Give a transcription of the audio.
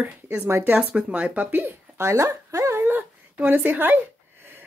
Is my desk with my puppy, Isla. Hi, Isla. You want to say hi?